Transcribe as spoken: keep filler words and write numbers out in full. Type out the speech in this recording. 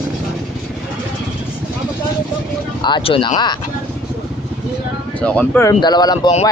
Acho na nga. So confirm, dalawa lang po ang